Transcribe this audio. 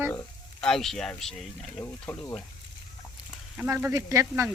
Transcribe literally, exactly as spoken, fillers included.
આવશે આવશે, એને એવું થોડું હોય. અમારે બધી ખેતમાં.